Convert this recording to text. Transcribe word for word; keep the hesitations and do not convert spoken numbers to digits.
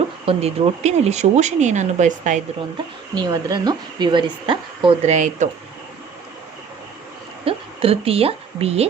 ಹೊಂದಿದ್ರು. ಒಟ್ಟಿನಲ್ಲಿ ಶೋಷಣೆಯನ್ನು ಅನುಭವಿಸ್ತಾ ಇದ್ರು ಅಂತ ನೀವು ಅದನ್ನು ವಿವರಿಸ್ತಾ ಹೋದರೆ ಆಯಿತು. ತೃತೀಯ ಬಿ ಎ.